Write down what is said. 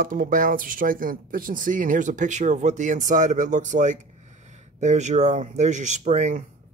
Optimal balance for strength and efficiency. And here's a picture of what the inside of it looks like. There's your spring.